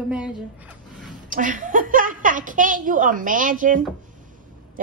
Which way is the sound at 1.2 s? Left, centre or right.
Right.